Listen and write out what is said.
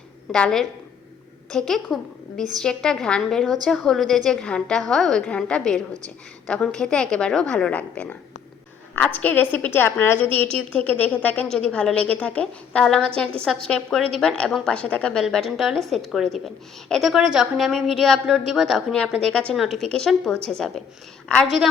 ডালের থেকে খুব বিশ্রী একটা ঘ্রাণ বের হচ্ছে, হলুদে যে ঘ্রাণটা হয় ওই ঘ্রাণটা বের হচ্ছে, তখন খেতে একেবারেও ভালো লাগবে না। আজকের রেসিপিটি আপনারা যদি ইউটিউব থেকে দেখে থাকেন, যদি ভালো লেগে থাকে তাহলে আমার চ্যানেলটি সাবস্ক্রাইব করে দিবেন এবং পাশে থাকা বেল বাটনটা হলে সেট করে দিবেন। এতে করে যখনই আমি ভিডিও আপলোড দিব তখনই আপনাদের কাছে নোটিফিকেশান পৌঁছে যাবে। আর যদি